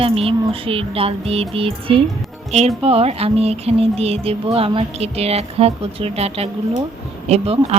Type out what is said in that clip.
আমি মুসুরির ডাল দিয়ে দিয়েছি। এরপর আমি এখানে দিয়ে দেব আমার কেটে রাখা কচুর ডাঁটাগুলো এবং।